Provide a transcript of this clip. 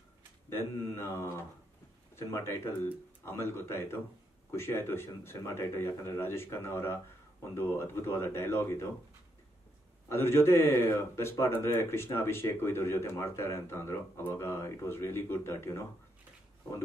Then cinema title ಆಮೇಲೆ ಗೊತ್ತಾಯಿತು, ಖುಷಿ ಆಯಿತು ಸಿನಿಮಾ ಟೈಟಲ್, ಯಾಕಂದರೆ ರಾಜೇಶ್ ಖನ್ನಾ ಅವರ ಒಂದು ಅದ್ಭುತವಾದ ಡೈಲಾಗ್ ಇದು. ಅದ್ರ ಜೊತೆ ಬೆಸ್ಟ್ ಪಾರ್ಟ್ ಅಂದರೆ ಕೃಷ್ಣ ಅಭಿಷೇಕ್ ಇದ್ರ ಜೊತೆ ಮಾಡ್ತಾರೆ ಅಂತ ಅಂದರು. ಅವಾಗ it was really good that ಒಂದು.